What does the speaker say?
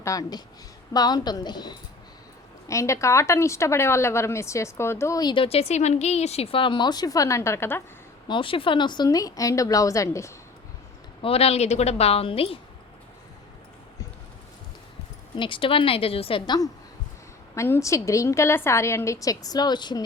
అండి, బాగుంటుంది. And cotton ఇష్టపడే వాళ్ళు ఎవరు మిస్ చేసుకోవద్దు. ఇది వచ్చేసి మనకి మౌ షిఫాన్ అంటారు కదా, మౌ షిఫాన్ వస్తుంది. అండ్ బ్లౌజ్ అండి. ఓవరాల్గా ఇది కూడా బాగుంది. నెక్స్ట్ వన్ అయితే చూసేద్దాం. మంచి గ్రీన్ కలర్ శారీ అండి, చెక్స్లో వచ్చింది.